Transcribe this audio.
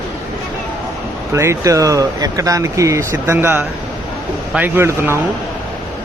Flight ఎక్కడానికి సిద్ధంగా పైకి వెళుతున్నాము.